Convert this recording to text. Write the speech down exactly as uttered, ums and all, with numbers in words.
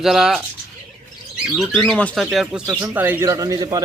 যারা lutino master pair খুঁজতেছেন, তারা এই জোড়াটা নিতে পারে।